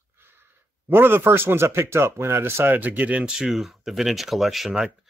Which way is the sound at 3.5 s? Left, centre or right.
Centre.